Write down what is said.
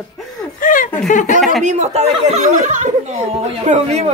Lo mismo está de que Dios. No, ya lo mismo.